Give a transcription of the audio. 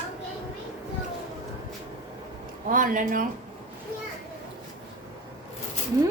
อ้อนแล้วน้อง เนี่ย